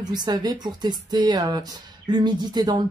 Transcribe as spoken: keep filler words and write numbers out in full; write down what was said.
Vous savez, pour tester euh, l'humidité dans le